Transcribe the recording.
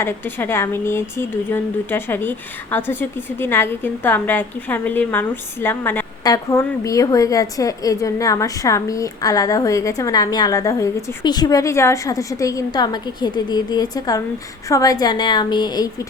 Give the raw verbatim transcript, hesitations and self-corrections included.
আরেকটা শাড়ি আমি নিয়েছি, দুজন দুইটা শাড়ি। অথচ কিছুদিন আগে কিন্তু আমরা একই ফ্যামিলির মানুষ ছিলাম, মানে এখন বিয়ে হয়ে গেছে এই জন্যে আমার স্বামী আলাদা হয়ে গেছে, মানে আমি আলাদা হয়ে গেছি। পিসি বাড়ি যাওয়ার সাথে সাথেই কিন্তু আমাকে খেতে দিয়ে দিয়েছে, কারণ সবাই জানে আমি এই পিঠা।